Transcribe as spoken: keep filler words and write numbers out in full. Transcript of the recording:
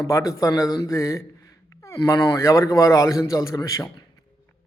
పాటిస్తాం లేదనేది మనం ఎవరికి వారు ఆలోచించాల్సిన విషయం.